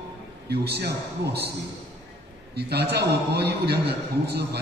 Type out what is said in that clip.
有效落实，以打造我国优良的投资环。